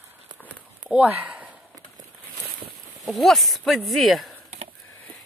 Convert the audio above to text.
Ой, господи!